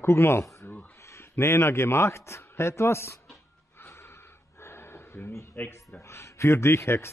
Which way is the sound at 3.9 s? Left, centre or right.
Left.